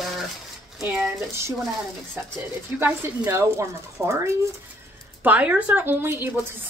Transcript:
And she went ahead and accepted. If you guys didn't know, on Mercari, buyers are only able to